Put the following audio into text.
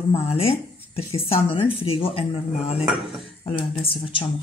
Normale, perché stando nel frigo è normale. Allora adesso facciamo.